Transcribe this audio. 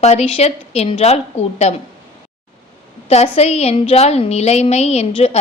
பரிஷத் என்றால் கூட்டம். தசை என்றால் நிலைமை என்று.